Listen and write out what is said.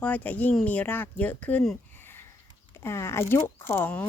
ก็จะยิ่งมีรากเยอะขึ้น อายุของ